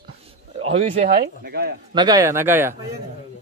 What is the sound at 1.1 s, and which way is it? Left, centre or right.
Speech, right.